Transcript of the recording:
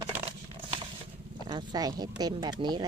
เอาใส่ให้เต็มแบบนี้เลย